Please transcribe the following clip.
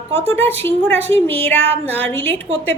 কতটা সিংহ রাশির মেয়েরা রিলেট করতে।